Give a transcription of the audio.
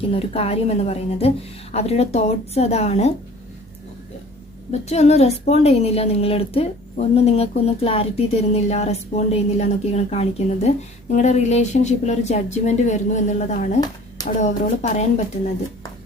ഒരു കാര്യം എന്ന് പറയുന്നത്. അവരുടെ തോട്ട്സ് അതാണ്. പക്ഷെ ഒന്നും റെസ്പോണ്ട് ചെയ്യുന്നില്ല നിങ്ങളടുത്ത്, ഒന്നും നിങ്ങൾക്കൊന്നും ക്ലാരിറ്റി തരുന്നില്ല, റെസ്പോണ്ട് ചെയ്യുന്നില്ല എന്നൊക്കെയാണ് കാണിക്കുന്നത്. നിങ്ങളുടെ റിലേഷൻഷിപ്പിൽ ഒരു ജഡ്ജ്മെന്റ് വരുന്നു എന്നുള്ളതാണ് അവിടെ ഓവറോൾ പറയാൻ പറ്റുന്നത്.